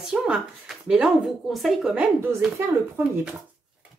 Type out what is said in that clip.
Hein. Mais là, on vous conseille quand même d'oser faire le premier pas.